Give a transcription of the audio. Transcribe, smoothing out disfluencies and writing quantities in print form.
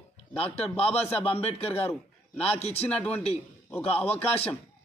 Doctor Babasaheb Ambedkar గారు నాకు ఇచ్చినటువంటి ఒక అవకాశం.